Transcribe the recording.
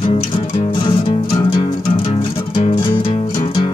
(no speech)